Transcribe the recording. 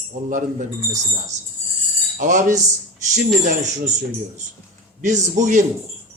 Onların da bilmesi lazım. Ama biz şimdiden şunu söylüyoruz. Biz bugün